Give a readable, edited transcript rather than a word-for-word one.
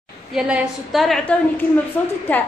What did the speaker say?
يلا يا شطار أعطوني كلمة بصوت التاء.